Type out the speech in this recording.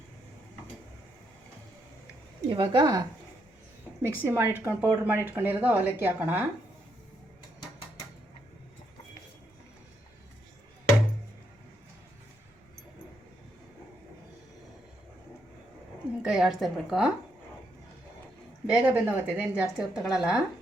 ಇವಾಗ ಮಿಕ್ಸಿ ಮಾಡಿಟ್ಕೊಂಡು ಪೌಡ್ರ್ ಮಾಡಿ ಇಟ್ಕೊಂಡಿರೋದು ಅವಲಕ್ಕಿ ಹಾಕೋಣ. ಕೈ ಆಡ್ತಿರ್ಬೇಕು. ಬೇಗ ಬೆಂದೋಗುತ್ತೆ, ಇದೇನು ಜಾಸ್ತಿ ಹೊತ್ತು ತಗೊಳ್ಳಲ್ಲ.